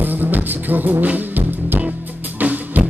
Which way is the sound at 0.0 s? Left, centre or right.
Right.